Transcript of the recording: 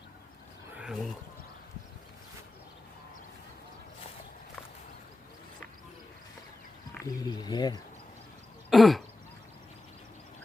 หาง ดีแท้